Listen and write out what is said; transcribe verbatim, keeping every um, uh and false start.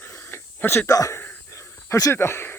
할 수 있다. 할 수 있다.